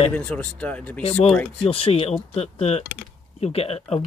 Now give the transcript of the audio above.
Been sort of started to be scraped. You'll see you'll get a